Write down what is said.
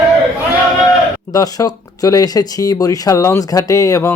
দর্শক, চলে এসেছি বরিশাল লঞ্চ ঘাটে এবং